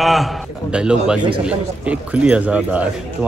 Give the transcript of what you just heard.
Dialogue बाजी के लिए एक खुली आजाद है।